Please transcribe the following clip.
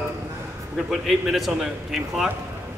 We're gonna put 8 minutes on the game clock.